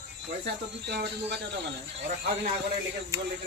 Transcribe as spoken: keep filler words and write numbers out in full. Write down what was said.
পয়সা তো দিতে হবে, লোক আছে দোকানে। ওরা খাবে না, একবারে লিখে লিখে।